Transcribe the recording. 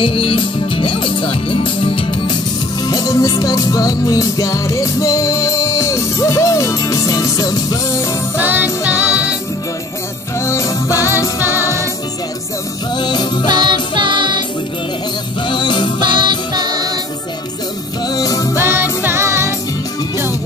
Now we're talking. Having this much fun, we got it made. Woohoo! Let's have some fun. Fun, fun. We're gonna have fun. Fun, fun. Let's have some fun. Fun, fun. We're gonna have fun. Fun, fun. Let's have some fun. Fun, fun. Don't